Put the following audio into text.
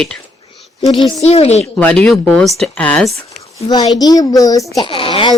You received it. Why do you boast as? Why do you boast as?